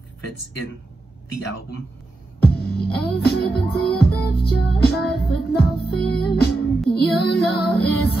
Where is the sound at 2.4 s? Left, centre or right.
Left.